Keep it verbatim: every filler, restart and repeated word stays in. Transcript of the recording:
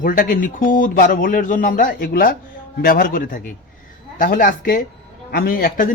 ভোল্টটাকে নিখুঁত বারো ভোল্টের জন্য আমরা এগুলা ব্যবহার করে থাকি। তাহলে আজকে আমি একটা।